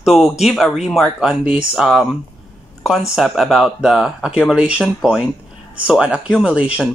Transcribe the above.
To give a remark on this concept about the accumulation point, so an accumulation